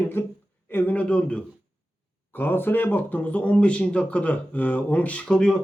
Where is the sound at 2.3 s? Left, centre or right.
Left.